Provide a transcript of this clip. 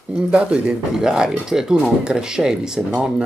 Un dato identitario, cioè tu non crescevi se non